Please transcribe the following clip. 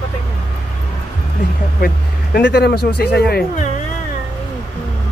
Hindi nga pwede. Nandito na masusi sa'yo eh. Oo nga.